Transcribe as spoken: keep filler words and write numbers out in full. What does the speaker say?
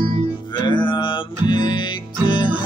Wärm ik de.